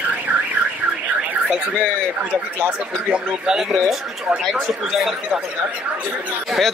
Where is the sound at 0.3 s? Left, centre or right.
Right.